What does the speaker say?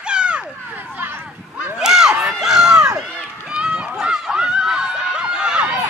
Yes! Go!